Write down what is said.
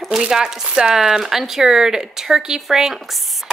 We got some uncured turkey franks.